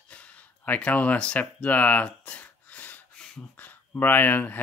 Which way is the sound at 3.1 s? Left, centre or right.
Centre.